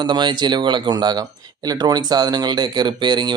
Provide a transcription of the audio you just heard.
സംബന്ധമായ ചിലവുകളൊക്കെ ഉണ്ടാകാം. Electronic സാധനങ്ങളുടെയൊക്കെ repairing.